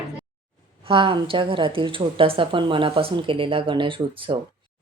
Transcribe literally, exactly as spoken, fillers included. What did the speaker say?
हा आमच्या घरातील छोटासा पण मनापासून केलेला गणेश उत्सव.